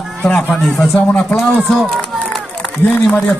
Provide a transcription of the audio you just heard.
Trapani. Facciamo un applauso. Vieni Maria.